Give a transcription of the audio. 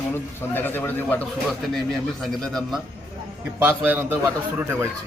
म्हणून संध्याकाळच्या वेळेस वाटप सुरू असते नेहमी. आम्ही सांगितलं त्यांना की 5 वाजेनंतर वाटप सुरू ठेवायची.